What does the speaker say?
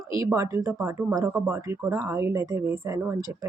ఈ బాటిల్తో పాటు మరొక బాటిల్ కూడా ఆయిల్ అయితే వేశాను అని చెప్పాను.